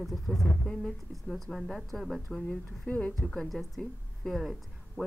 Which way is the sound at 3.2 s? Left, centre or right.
Centre.